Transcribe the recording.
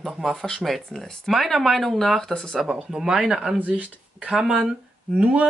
Nochmal verschmelzen lässt. Meiner Meinung nach, das ist aber auch nur meine Ansicht, kann man nur